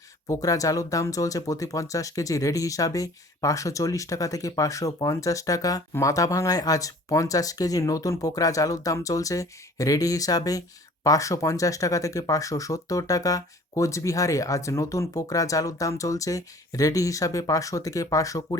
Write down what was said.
পোখরাজ আলুর দাম চলছে প্রতি 50 কেজি রেডি হিসাবে 540 টাকা থেকে 550 টাকা। মাথাভাঙায় আজ 50 কেজি নতুন পোখরাজ আলুর দাম চলছে রেডি হিসাবে 550 টাকা থেকে 570 টাকা। কোচবিহারে আজ নতুন পোখরাজ আলুর দাম চলছে রেডি হিসাবে 500 থেকে 520।